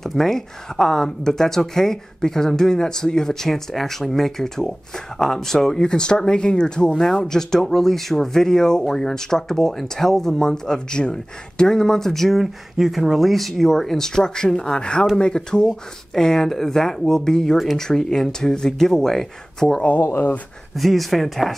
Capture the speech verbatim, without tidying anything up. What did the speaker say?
Of May, um, but that's okay because I'm doing that so that you have a chance to actually make your tool. Um, so you can start making your tool now, just don't release your video or your Instructable until the month of June. During the month of June, you can release your instruction on how to make a tool, and that will be your entry into the giveaway for all of these fantastic